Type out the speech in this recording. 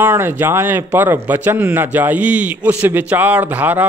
जाएं पर वचन न जाई, उस विचारधारा।